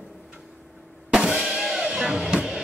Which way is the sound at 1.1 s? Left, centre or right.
Centre.